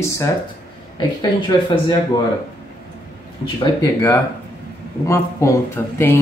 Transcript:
Certo? Aí o que que a gente vai fazer agora? A gente vai pegar uma ponta, tem.